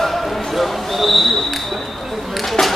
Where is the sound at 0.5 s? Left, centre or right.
Centre.